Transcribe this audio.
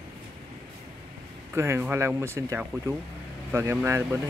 Cửa hàng Hoa Lan mình xin chào cô chú. Và ngày hôm nay bên.